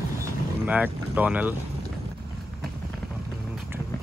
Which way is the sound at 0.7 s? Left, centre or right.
Centre.